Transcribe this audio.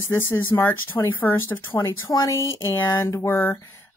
This is March 21st of 2020, and we're